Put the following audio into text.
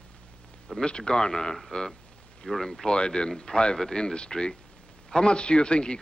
Mr. Garner, you're employed in private industry. How much do you think he